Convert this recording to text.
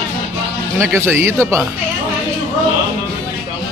Una quesadillita, pa.